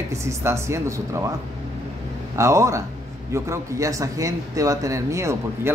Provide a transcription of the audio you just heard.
Que sí está haciendo su trabajo. Ahora, yo creo que ya esa gente va a tener miedo porque ya